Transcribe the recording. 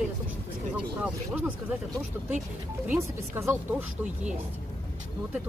О том, что ты сказал правду. Можно сказать о том, что ты, в принципе, сказал то, что есть. Но вот это.